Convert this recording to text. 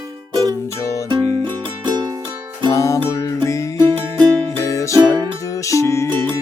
온전히 남을 위해 살듯이.